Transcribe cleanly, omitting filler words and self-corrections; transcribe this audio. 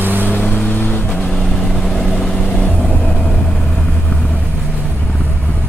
(no speech)